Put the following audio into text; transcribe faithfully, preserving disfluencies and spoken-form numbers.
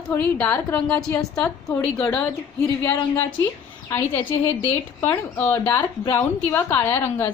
थोडी डार्क रंगाची असतात, थोडी गडद हिरव्या रंगाची आणि त्याचे हे देठ पण डार्क ब्राऊन किंवा काळ्या रंगाचे.